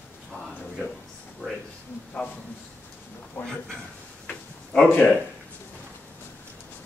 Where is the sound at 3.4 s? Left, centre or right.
Left.